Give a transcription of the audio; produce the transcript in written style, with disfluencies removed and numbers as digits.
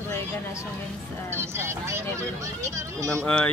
रहेगा national games Delhi. Ma'am.